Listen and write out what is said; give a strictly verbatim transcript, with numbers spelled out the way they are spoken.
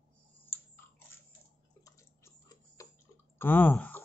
Hmm.